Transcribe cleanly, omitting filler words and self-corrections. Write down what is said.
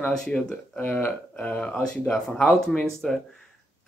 Als je daarvan houdt tenminste.